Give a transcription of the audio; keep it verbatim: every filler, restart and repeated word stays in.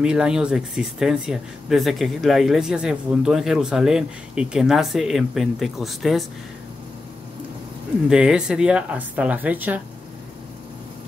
Mil años de existencia, desde que la iglesia se fundó en Jerusalén y que nace en Pentecostés, de ese día hasta la fecha.